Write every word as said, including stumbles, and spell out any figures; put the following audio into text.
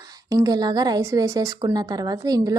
ఇంక ఇలాగా రైస్ వేసేసుకున్న తర్వాత ఇందులో.